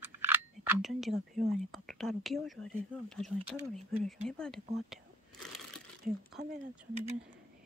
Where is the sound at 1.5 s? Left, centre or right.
Centre.